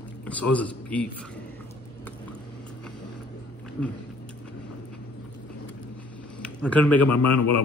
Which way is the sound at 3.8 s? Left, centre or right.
Centre.